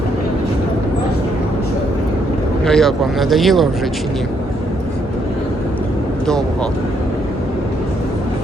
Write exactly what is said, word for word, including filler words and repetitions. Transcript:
Ну як вам, надоїло вже чи ні? Довго.